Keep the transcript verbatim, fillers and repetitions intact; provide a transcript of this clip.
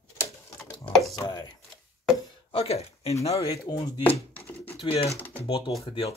Asai. OK, en nou het ons die twee bottel gedeelte.